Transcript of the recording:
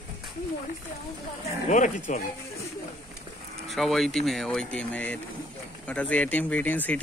ওরা কি চলে? সব ওই টিমে, ওটা যে A team, B team, C.